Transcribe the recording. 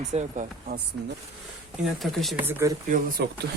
Kimse yok aslında. Yine Takashi bizi garip bir yola soktu.